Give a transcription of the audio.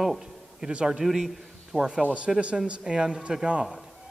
Vote. It is our duty to our fellow citizens and to God.